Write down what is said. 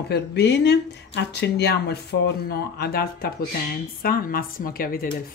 Per bene, accendiamo il forno ad alta potenza, il massimo che avete del